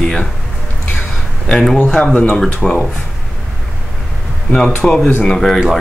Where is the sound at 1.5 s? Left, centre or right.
Centre.